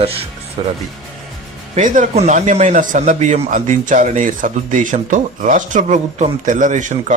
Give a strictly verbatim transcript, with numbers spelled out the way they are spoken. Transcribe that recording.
సురభి. పేదలకు నాణ్యమైన సన్నబియ్యం అందించాలనే సదుద్దేశంతో రాష్ట్ర ప్రభుత్వం తెల్ల రేషన్ కార్డు.